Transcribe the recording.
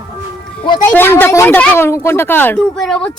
কোথায়? কোনটা কোনটা কোনটা কার? ধূপের ওপর।